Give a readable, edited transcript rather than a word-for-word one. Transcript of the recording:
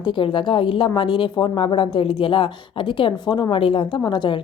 ಅಂತ ಕೇಳಿದಾಗ, ಇಲ್ಲಮ್ಮ, ನೀನೇ ಫೋನ್ ಮಾಡಬೇಡ ಅಂತ ಹೇಳಿದ್ಯಲ್ಲ, ಅದಕ್ಕೆ ನಾನು ಫೋನು ಮಾಡಿಲ್ಲ ಅಂತ ಮನೋಜ ಹೇಳ್ತಾನೆ.